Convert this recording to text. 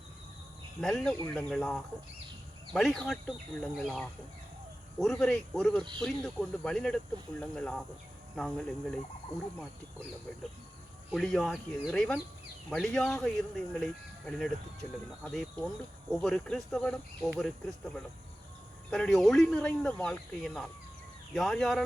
நல்ல உள்ளங்களாக, வழிகாட்டும் உள்ளங்களாக, ஒருவரை ஒருவர் புரிந்து கொண்டு வழிநடத்தும் உள்ளங்களாக நாங்கள் எங்களை உருமாற்றிக் கொள்ள வேண்டும். ஒளியாகிய இறைவன் வழியாக இருந்து எங்களை வழிநடத்தி செல்லுகிறார். அதே போன்று ஒவ்வொரு கிறிஸ்தவனும் ஒவ்வொரு கிறிஸ்தவனும் தன்னுடைய ஒளி நிறைந்த வாழ்க்கையினால் யார் யாரெல்லாம்